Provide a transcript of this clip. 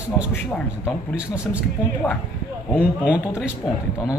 Se nós cochilarmos. Então, por isso que nós temos que pontuar. Ou um ponto ou três pontos. Então, não.